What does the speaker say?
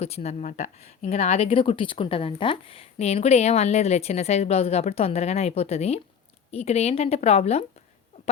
వచ్చిందనమాట. ఇంకా నా దగ్గర కుట్టించుకుంటుందంట. నేను కూడా ఏం అనలేదులే, చిన్న సైజు బ్లౌజ్ కాబట్టి తొందరగానే అయిపోతుంది. ఇక్కడ ఏంటంటే ప్రాబ్లం.